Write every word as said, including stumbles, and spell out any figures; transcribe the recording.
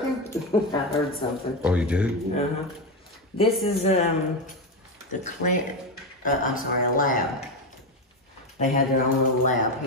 I heard something. Oh, you did? Uh-huh. This is um the clan. Uh, I'm sorry, a lab. They had their own little lab.